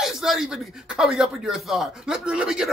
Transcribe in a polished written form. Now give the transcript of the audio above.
Is that even coming up in your thought? Let me get